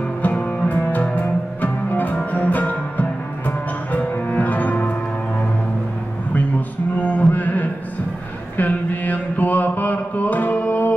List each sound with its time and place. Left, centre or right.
0.2 s music: left
7.0 s mantra: left